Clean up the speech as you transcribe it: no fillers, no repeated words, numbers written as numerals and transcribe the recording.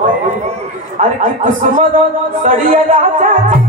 अरे कि कुसुम सड़िया राजा जी।